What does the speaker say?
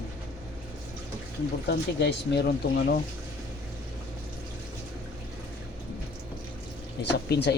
Importante guys, meron tong ano, may sapin sa.